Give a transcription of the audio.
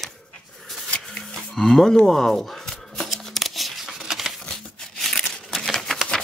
Мануал.